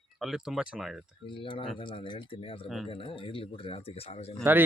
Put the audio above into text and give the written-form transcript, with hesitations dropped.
ಅಲ್ಲಿ ತುಂಬ ಚೆನ್ನಾಗೈತೆ. ಇಲ್ಲ ಅಣ್ಣ, ಅದನ್ನ ನಾನು ಹೇಳ್ತೀನಿ ಅದ್ರ ಬಗ್ಗೆನೇ. ಇರ್ಲಿ ಬಿಡ್ರಿ, ಆತಿಗೆ ಸಾರ್ವಜನಿಕ. ಸರಿ.